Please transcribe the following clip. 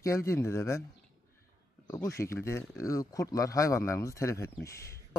Geldiğimde de ben bu şekilde kurtlar hayvanlarımızı telef etmiş.